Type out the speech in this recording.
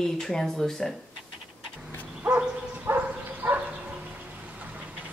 Translucent.